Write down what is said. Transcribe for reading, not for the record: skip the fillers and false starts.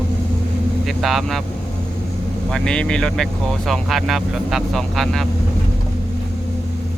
ติดตามนะครับ วันนี้มีรถแมคโคร2คันนะครับรถตัก2คันนะครับ